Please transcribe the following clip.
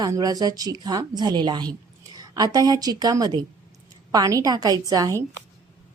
तांदूळाचा चीक हा झालेला आहे. आता ह्या चिकामध्ये पाणी टाकायचं आहे.